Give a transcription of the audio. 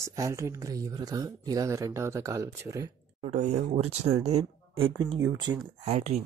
ஆல்ட்ரின்கிற இவர் தான் நிலாவில் ரெண்டாவதாக கால் வச்சவர். இவருடைய original name Edwin Eugene Aldrin.